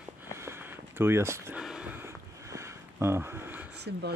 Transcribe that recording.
Tu jest. O. Symbol.